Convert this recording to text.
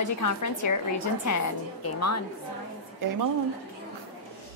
Conference here at Region 10. Game on. Game on.